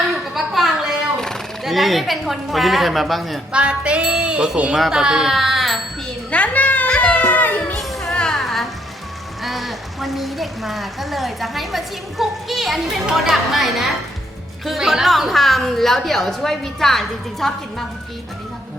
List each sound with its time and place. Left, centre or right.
0.3 s a sound: centre
1.6 s a woman's voice: centre
3.5 s music: centre
4.9 s speech: centre
6.3 s children playing: centre
6.9 s cat: centre
7.8 s music: centre
9.4 s a woman's voice: centre